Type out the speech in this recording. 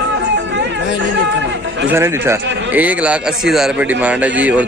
तुसें नहीं डिठा। 1,80,000 रुपये डिमांड है जी और।